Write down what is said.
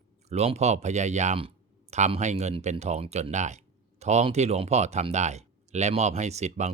หลวงพ่อพยายามทำให้เงินเป็นทองจนได้ ทองที่หลวงพ่อทำได้ และมอบให้ศิษย์บาง